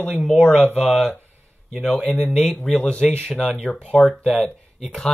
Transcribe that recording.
More of an innate realization on your part that economy.